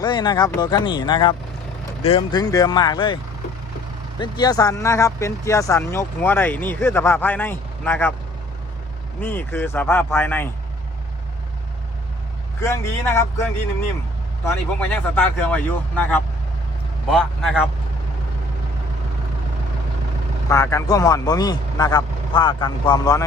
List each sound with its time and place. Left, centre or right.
0.0 s speech: centre
4.2 s speech: centre
9.2 s speech: centre
12.5 s speech: centre
14.4 s a man's voice: centre
20.5 s speech: centre